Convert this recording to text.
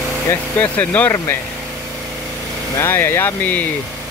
Esto es enorme. Y allá mi